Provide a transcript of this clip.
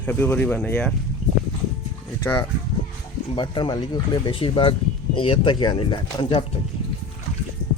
Heavy করি বানাইয়া। এটা বাট্টার মালিক অকলে বেশিরভাগ ইয়ের থাকি আনিলা, পাঞ্জাব থাকি।